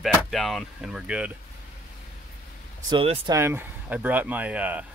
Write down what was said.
Back down and we're good. So this time I brought my